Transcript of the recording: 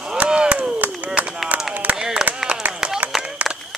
Very nice.